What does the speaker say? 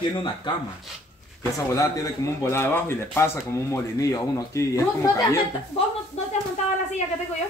Tiene una cama. Que esa volada tiene como un volado abajo y le pasa como un molinillo a uno aquí y es como caliente. ¿Vos no te has montado la silla que tengo yo?